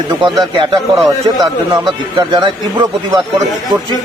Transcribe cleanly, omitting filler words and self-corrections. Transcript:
দোকানদারকে অ্যাটাক করা হচ্ছে, তার জন্য আমরা ধিক্কার জানাই, তীব্র প্রতিবাদ করছি।